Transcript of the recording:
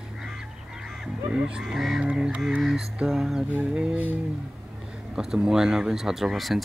बिस्तारै बिस्तारै। कस्तो मोबाइलमा पनि 17%